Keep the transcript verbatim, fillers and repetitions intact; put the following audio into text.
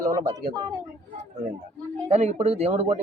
వల్ల బతికేది అర్థమైందా? కానీ ఇప్పుడు దేవుడి.